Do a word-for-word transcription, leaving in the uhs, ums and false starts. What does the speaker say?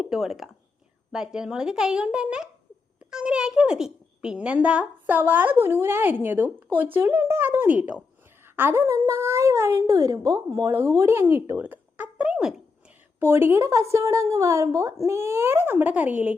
ഇട്ട് കൊടുക്കാം. വറ്റൽമുളക് കൈ കൊണ്ട് തന്നെ അങ്ങനെ ആക്കിയാൽ മതി. പിന്നെന്താ, സവാള കുനുകുനാ അരിഞ്ഞതും കൊച്ചുള്ളി ഉണ്ട്, അത് മതി കേട്ടോ. അത് നന്നായി വഴണ്ടു വരുമ്പോൾ മുളക് പൊടി അങ്ങ് ഇട്ട് കൊടുക്കാം, അത്രയും മതി. പൊടിയുടെ പച്ചമണം അങ്ങ് മാറുമ്പോൾ നേരെ നമ്മുടെ കറിയിലേക്ക്.